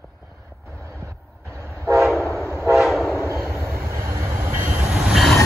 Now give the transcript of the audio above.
(no speech)